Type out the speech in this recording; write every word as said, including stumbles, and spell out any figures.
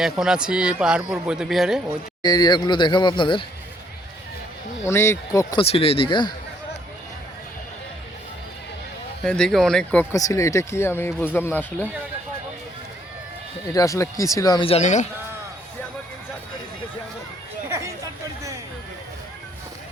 এখন আছি পাহাড়পুর বৌদ্ধবিহারে। ওই এরিয়াগুলো দেখাবো আপনাদের। অনেক কক্ষ ছিল এদিকে, এদিকে অনেক কক্ষ ছিল। এটা কি আমি বুঝলাম না আসলে, এটা আসলে কি ছিল আমি জানি না।